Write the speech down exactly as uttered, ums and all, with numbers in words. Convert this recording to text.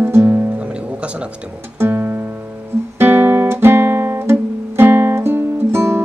あまり動かさなくても。